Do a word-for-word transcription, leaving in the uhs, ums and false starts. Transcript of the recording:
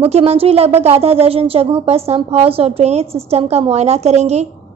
मुख्यमंत्री लगभग आधा दर्जन जगहों पर सम्प हाउस और ड्रेनेज सिस्टम का मुआयना करेंगे।